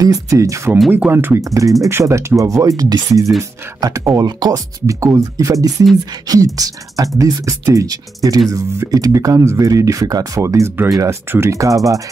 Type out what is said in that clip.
This stage from week 1 to week 3, make sure that you avoid diseases at all costs, because if a disease hits at this stage, it becomes very difficult for these broilers to recover.